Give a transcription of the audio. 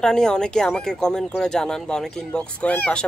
নিয়ে অনেকে আমাকে কমেন্ট করে জানান বা অনেকে ইনবক্স করেন।